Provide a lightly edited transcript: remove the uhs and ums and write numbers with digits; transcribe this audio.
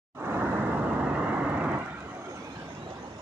(no speech)